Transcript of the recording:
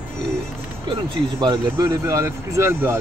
Görüntü itibariyle böyle bir alet, güzel bir alet.